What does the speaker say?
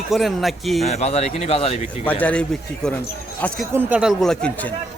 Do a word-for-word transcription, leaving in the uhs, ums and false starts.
করেন নাকি? হ্যাঁ, বাজারে এখানে বাজারে বিক্রি করি। বাজারে বিক্রি করেন। আজকে কোন কাঁঠালগুলো কিনছেন?